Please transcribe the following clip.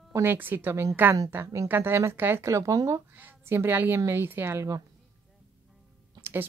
Un éxito, me encanta, me encanta. Además, cada vez que lo pongo, siempre alguien me dice algo. Es